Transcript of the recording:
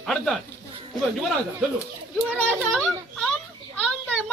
அடுத்த இவன் யுவராஜா சொல்லு. யுவராஜாவும் அந்த.